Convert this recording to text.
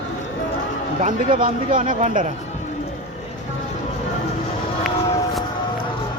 ডান দিকে বাম দিকে অনেক ভান্ডারা।